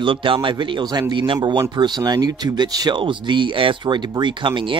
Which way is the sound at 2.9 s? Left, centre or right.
Right.